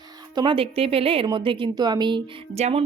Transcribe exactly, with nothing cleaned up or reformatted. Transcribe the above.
তোমরা দেখতেই পেলে এর মধ্যে কিন্তু আমি যেমন।